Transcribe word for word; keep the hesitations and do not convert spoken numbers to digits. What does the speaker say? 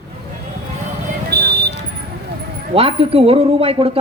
வாக்குக்கு ஒரு ரூபாய் கொடுக்க.